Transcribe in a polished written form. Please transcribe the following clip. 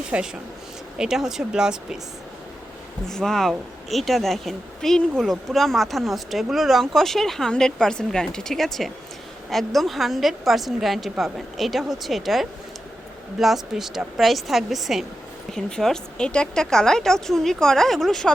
Fashion. এটা হচ্ছে blouse piece. Wow, এটা দেখেন প্রিন্টগুলো পুরো মাথা নষ্ট। এগুলো রংকসের 100% গ্যারান্টি, ঠিক আছে? একদম 100% গ্যারান্টি পাবেন। এটা হচ্ছে এটার ব্লাউজ পিসটা, প্রাইস থাকবে সেম। দেখেন শর্টস, এটা একটা কালার, এটাও চুনরি করা, এগুলো সব।